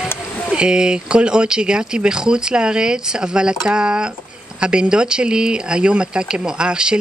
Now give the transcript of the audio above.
כל עוד שגרתי בחוץ לארץ, אבל אתה הבן דוד שלי, היום אתה כמו אח שלי.